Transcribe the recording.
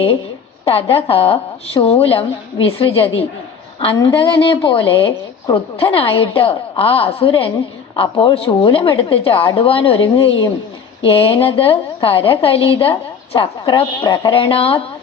തതഹ ശൂലം വിസൃജതി. അന്തകനെ പോലെ ക്രുദ്ധനായിട്ട് ആ അസുരൻ അപ്പോൾ ശൂലമെടുത്ത് ചാടുവാൻ ഒരുങ്ങുകയും ഏനത് കരകലിത ചക്രപ്രഹരണാത്.